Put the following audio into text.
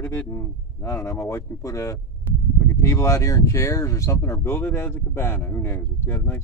Of it, and I don't know, my wife can put a table out here and chairs or something, or build it as a cabana. Who knows? It's got a nice